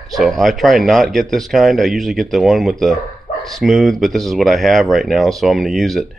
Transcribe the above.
So I try and not get this kind. I usually get the one with the smooth, but this is what I have right now, so I'm going to use it.